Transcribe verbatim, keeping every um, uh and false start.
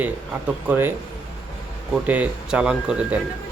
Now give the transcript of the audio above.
আটক করে কোর্টে চালান করে দেন।